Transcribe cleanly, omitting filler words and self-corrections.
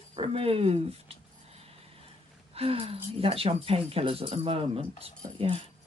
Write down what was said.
Removed. He's actually on painkillers at the moment, but yeah.